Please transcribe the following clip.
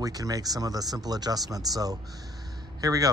We can make some of the simple adjustments. So here we go.